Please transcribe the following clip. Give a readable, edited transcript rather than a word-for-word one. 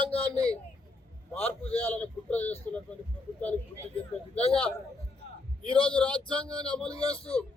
రాజ్యాంగాన్ని మార్పు చేయాలని కుట్ర చేస్తున్నటువంటి ప్రభుత్వానికి గుర్తు చెప్పే విధంగా ఈరోజు రాజ్యాంగాన్ని అమలు చేస్తూ.